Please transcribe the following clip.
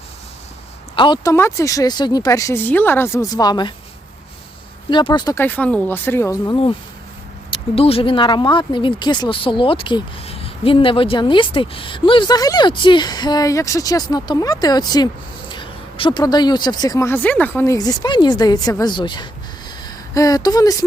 А от томат цей, що я сьогодні перший з'їла разом з вами, я просто кайфанула, серйозно. Ну, дуже він ароматний, він кисло-солодкий, він не водянистий. Ну і взагалі оці, якщо чесно, томати, оці, що продаються в цих магазинах, вони їх з Іспанії, здається, везуть, то вони